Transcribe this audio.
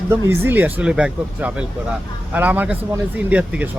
একদম ইজিলি আসলে Bangkok travel করা। আর আমার কাছে মনে হচ্ছে ইন্ডিয়ার থেকে।